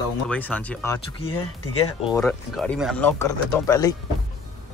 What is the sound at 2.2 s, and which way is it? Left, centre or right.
Speech, centre.